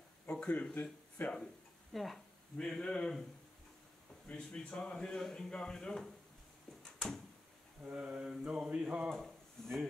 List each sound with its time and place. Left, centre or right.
0.3 s speech: centre
1.3 s speech: centre
4.3 s speech: centre
6.8 s a sound: centre
7.8 s mantra: centre
9.1 s speech: centre